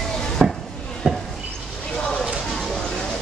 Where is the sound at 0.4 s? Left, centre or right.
Right.